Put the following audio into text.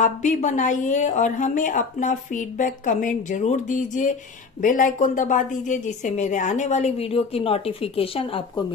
आप भी बनाइए और हमें अपना फीडबैक कमेंट जरूर दीजिए। बेल आइकन दबा दीजिए जिससे मेरे आने वाली वीडियो की नोटिफिकेशन आपको मिले।